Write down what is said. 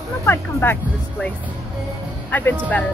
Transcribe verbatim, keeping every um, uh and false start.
I don't know if I'd come back to this place. I've been to better.